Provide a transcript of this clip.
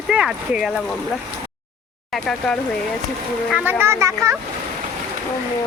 আটকে গেলাম আমরা, একাকার হয়ে গেছে পুরো। আমাকেও দেখাও।